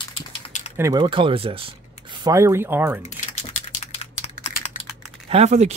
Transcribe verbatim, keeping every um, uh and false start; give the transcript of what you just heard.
Anyway, what color is this? Fiery orange. Half of the